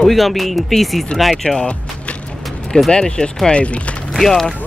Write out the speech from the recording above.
We going to be eating feces tonight, you all. Because that is just crazy. You all.